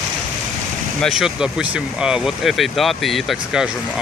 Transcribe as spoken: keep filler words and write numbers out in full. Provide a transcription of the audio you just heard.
Насчет, допустим, вот этой даты и, так скажем,